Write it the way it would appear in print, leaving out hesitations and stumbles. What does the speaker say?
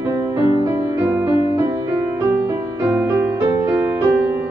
(no speech)